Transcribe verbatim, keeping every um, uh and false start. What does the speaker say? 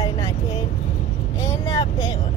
nineteen. And the update.